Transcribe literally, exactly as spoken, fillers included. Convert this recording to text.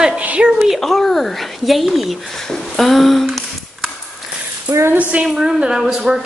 But here we are. Yay. Um, we're in the same room that I was working.